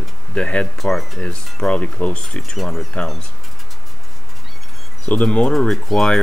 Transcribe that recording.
The head part is probably close to 200 pounds. So the motor requires